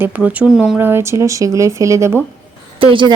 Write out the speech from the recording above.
প্রচুর নোংরা হয়েছিল, সেগুলোই ফেলে দেবো। তো এই যে।